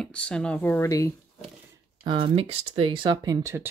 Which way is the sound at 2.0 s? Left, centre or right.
Right.